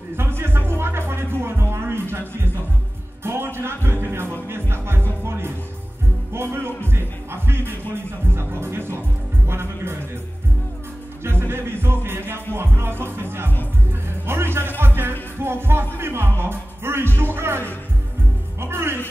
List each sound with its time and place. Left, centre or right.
0.1 s music: right
3.5 s music: right
11.2 s music: right